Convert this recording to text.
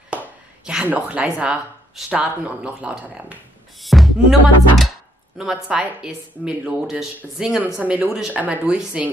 ja, noch leiser starten und noch lauter werden. Nummer 2. Nummer 2 ist melodisch singen und zwar melodisch einmal durchsingen.